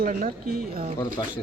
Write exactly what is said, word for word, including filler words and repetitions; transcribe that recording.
लढणार की अ, परत असे.